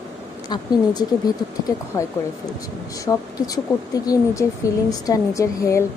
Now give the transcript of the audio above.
আপনি নিজেকে ভেতর থেকে ক্ষয় করে ফেলছেন। সব কিছু করতে গিয়ে নিজের ফিলিংসটা, নিজের হেলথ।